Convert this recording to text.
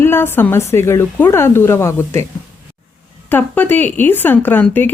ಎಲ್ಲ ಸಮಸ್ಯೆಗಳು ಕೂಡ ದೂರವಾಗುತ್ತೆ. ತಪ್ಪದೆ ಈ ಸಂಕ್ರಾಂತಿಗೆ.